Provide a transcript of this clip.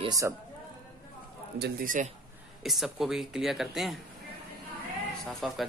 ये सब जल्दी से इस सब को भी क्लियर करते हैं, साफ वाफ करते।